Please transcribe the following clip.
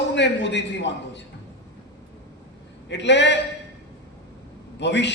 સૌને મોદીથી વાંધો છે. એટલે ભવિષ્ય.